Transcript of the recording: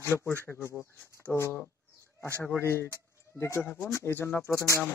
এগুলো পরিষ্কার করব। তো আশা করি দেখতে থাকুন। এই জন্য প্রথমে আমরা।